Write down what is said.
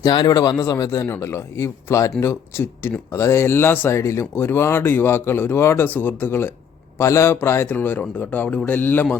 ഞാനിവിടെ വന്ന സമയത്ത് തന്നെ ഉണ്ടല്ലോ, ഈ ഫ്ലാറ്റിന്റെ ചുറ്റിനും, അതായത് എല്ലാ സൈഡിലും ഒരുപാട് യുവാക്കൾ, ഒരുപാട് സുഹൃത്തുക്കൾ, പല പ്രായത്തിലുള്ളവരുണ്ട് കേട്ടോ. അവിടെ ഇവിടെ എല്ലാം.